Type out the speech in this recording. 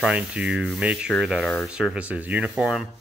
Trying to make sure that our surface is uniform.